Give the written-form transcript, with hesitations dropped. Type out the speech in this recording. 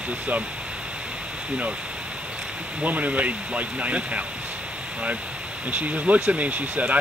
This, you know, woman who weighed like 9 pounds, right? And she just looks at me and she said, I